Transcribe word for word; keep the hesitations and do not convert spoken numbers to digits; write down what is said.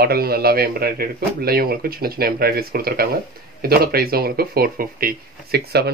பார்டரில் நல்லாவே எம்ப்ராய்டரி இருக்குது. உள்ளேயும் உங்களுக்கு சின்ன சின்ன எம்ப்ராய்டரிஸ் கொடுத்துருக்காங்க. இதோட ப்ரைஸும் உங்களுக்கு four fifty six seven.